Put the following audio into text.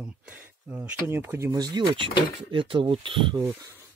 Что необходимо сделать, это вот.